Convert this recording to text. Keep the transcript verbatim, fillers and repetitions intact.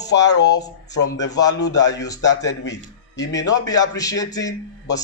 Far off from the value that you started with. It may not be appreciating, but.